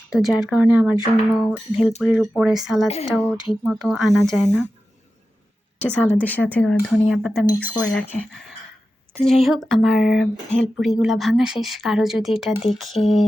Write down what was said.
তো যার কারণে আমার জন্য ভেলপুরির উপরে সালাদটাও ঠিক মতো আনা যায় না। সালাদের সাথে ওরা ধনিয়া পাতা মিক্স করে রাখে। তো যাই হোক, আমার ভেলপুরিগুলো ভাঙা শেষ। কারো যদি এটা দেখে।